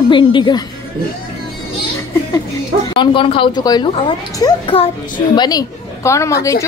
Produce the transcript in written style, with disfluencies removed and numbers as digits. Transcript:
ଭେଣ୍ଡିକା। କଣ କଣ ଖାଉଛୁ କହିଲୁ? ବନି, କଣ ମଗେଇଛୁ?